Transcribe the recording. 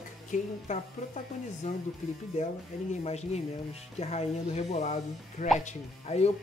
Quem tá protagonizando o clipe dela é ninguém mais, ninguém menos que a rainha do rebolado, Gretchen. Aí eu